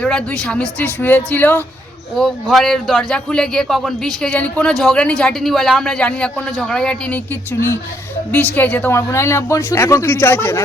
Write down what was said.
ওরা দুই স্বামী স্ত্রী শুয়েছিল, ও ঘরের দরজা খুলে গিয়ে কখন বিষ খেয়ে জানি, কোনো ঝগড়া নি ঝাঁটিনি বলে আমরা জানি না, কোনো ঝগড়াঝাটি নেই, কিচ্ছু নেই, বিষ খেয়েছে তোমার বোন। আমি বললাম, বোন শুধু শুধু এখন কি বিষ। চাইছেন?